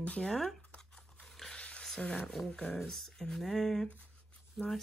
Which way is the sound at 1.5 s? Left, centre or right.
Left.